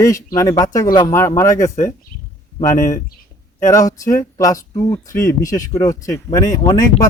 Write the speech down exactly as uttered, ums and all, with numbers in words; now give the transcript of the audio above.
এই মানে বাচ্চাগুলো মারা গেছে, মানে এরা হচ্ছে class two three, বিশেষ করে হচ্ছে মানে অনেক।